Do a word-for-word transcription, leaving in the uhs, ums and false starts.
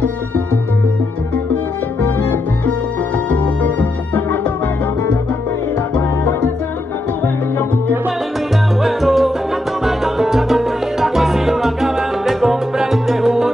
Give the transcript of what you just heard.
Saca tu vellón, llegó el piragüero. Saca tu vellón, llegó el piragüero. Saca tu vellón, llegó el piragüero. Y si no acabas de comprar, te juro.